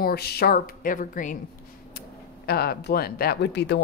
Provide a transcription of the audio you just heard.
More sharp evergreen blend. That would be the